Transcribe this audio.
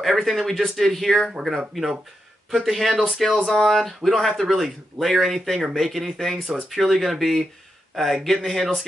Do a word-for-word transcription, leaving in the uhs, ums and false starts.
Everything that we just did here, we're gonna, you know, put the handle scales on. We don't have to really layer anything or make anything, so it's purely gonna be uh, getting the handle scales.